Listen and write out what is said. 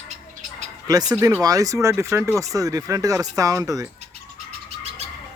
Plus దీని voice కూడా డిఫరెంట్గా వస్తుంది, డిఫరెంట్గా అరుస్తూ ఉంటుంది.